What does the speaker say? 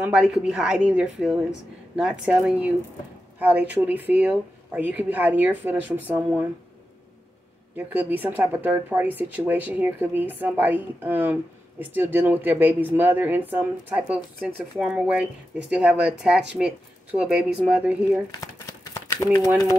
Somebody could be hiding their feelings, not telling you how they truly feel, or you could be hiding your feelings from someone. There could be some type of third party situation here. Could be somebody is still dealing with their baby's mother in some type of sense of form or way. They still have an attachment to a baby's mother here. Give me one more.